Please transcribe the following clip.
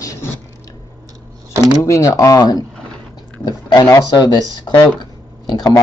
So moving on, and also this cloak can come